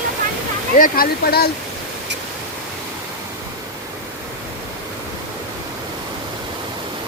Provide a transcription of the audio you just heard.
ए, खाली पडाल.